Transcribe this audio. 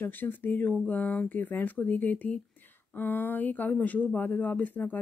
Instructions दी जो उनके fans को दी गई थी। ये काफ़ी मशहूर बात है, तो आप इस तरह कर।